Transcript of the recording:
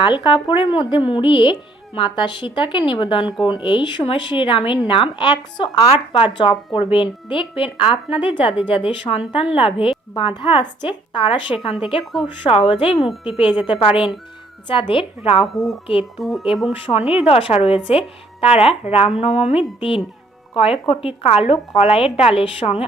লাল কাপড়ের মধ্যে মুড়িয়ে মাতা সীতাকে নিবেদন করুন। এই সময় শ্রীরামের নাম 108 বার জপ করবেন। দেখবেন আপনাদের যাদের যাদের সন্তান লাভে বাধা আসছে তারা সেখান থেকে খুব সহজেই মুক্তি পেয়ে যেতে পারেন। যাদের রাহু, কেতু এবং শনির দশা রয়েছে তারা রামনবমীর দিন কয়েক কোটি কালো কলাইয়ের ডালের সঙ্গে।